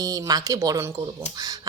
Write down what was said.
মাকে বরণ করব।